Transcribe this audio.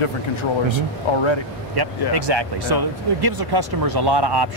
Different controllers already. Yep, exactly. So it gives the customers a lot of options.